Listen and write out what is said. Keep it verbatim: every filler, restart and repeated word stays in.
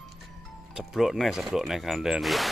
Ceblok neh, ceblok neh kandhane.